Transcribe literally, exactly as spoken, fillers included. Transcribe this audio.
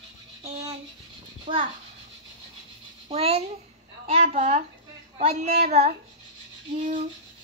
And well, whenever, whenever you.